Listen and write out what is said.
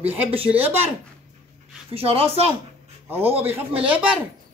بيحبش الابر، في شراسة أو هو بيخاف من الابر.